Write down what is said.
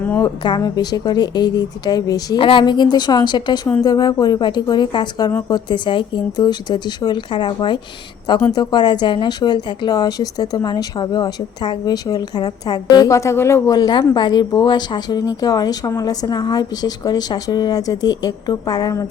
গ্রামে বেশি করে এই রীতিটাই বেশি। আর আমি কিন্তু সংসারটা সুন্দরভাবে পরিপাটি করে কাজকর্ম করতে চাই, কিন্তু যদি শরীর খারাপ হয় তখন তো করা যায় না। শরীর থাকলে অসুস্থ তো মানুষ হবে, অসুখ থাকবে, শরীর খারাপ থাকবে। এই কথাগুলো বললাম। বাড়ির বউ আর শাশুড়িকে অনেক সমালোচনা হয়, বিশেষ করে শাশুড়িরা যদি একটু পাড়ার মধ্যে।